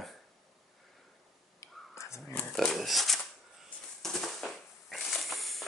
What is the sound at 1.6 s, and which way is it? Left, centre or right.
Whispering, left.